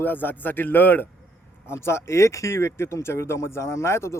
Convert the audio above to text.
जातीसाठी लढ. आमचा एकही व्यक्ती तुमच्या विरोधामध्ये जाणार नाही. तो.